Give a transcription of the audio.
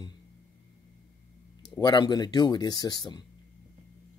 What I'm going to do with this system.